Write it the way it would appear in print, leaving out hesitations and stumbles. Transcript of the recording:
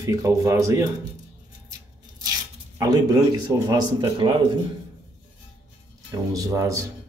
Fica o vaso aí, ó. Ah, lembrando que esse é o vaso Santa Clara, viu? É uns vasos.